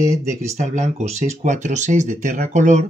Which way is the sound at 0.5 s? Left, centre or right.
Right.